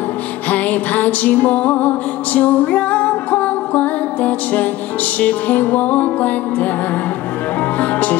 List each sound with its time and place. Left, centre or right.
0.5 s music: left
7.8 s music: left